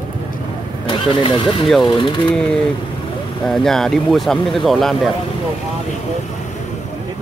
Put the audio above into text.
Cho nên là rất nhiều những cái nhà đi mua sắm những cái giò lan đẹp.